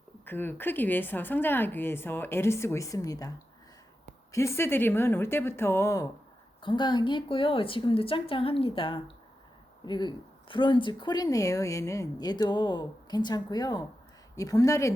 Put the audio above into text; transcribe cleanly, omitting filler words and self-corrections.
크기 위해서, 성장하기 위해서 애를 쓰고 있습니다. 빌스드림은 올 때부터 건강했고요. 지금도 짱짱합니다. 그리고 브론즈 코리네요. 얘도 괜찮고요. 이 봄날에.